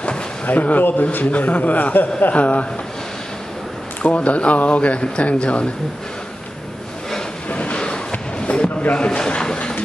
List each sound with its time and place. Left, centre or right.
0.5 s a man's voice: left
1.2 s a man's voice: left
4.0 s a man's voice: left
7.4 s a sound: left
8.9 s speech: left